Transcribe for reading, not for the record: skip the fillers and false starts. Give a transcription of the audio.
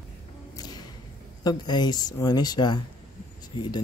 So guys, mo ni siya. Si.